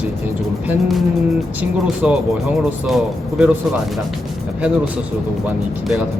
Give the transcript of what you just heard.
개인적으로 팬 친구로서 뭐 형으로서 후배로서가 아니라 그냥 팬으로서 저도 많이 기대가 됩니다.